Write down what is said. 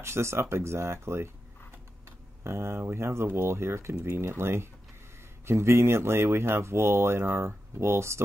This up exactly. We have the wool here conveniently. Conveniently, we have wool in our wool